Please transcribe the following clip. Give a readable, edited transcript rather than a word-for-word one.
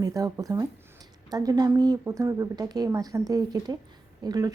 নিতে হবে প্রথমে। তার জন্য আমি প্রথমে পেঁপেটাকে মাঝখান থেকে কেটে এগুলো।